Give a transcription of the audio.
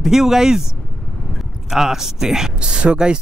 View guys, আস্তে। So guys.